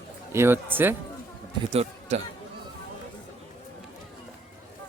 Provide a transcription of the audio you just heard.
এ হচ্ছে ভেতরটা।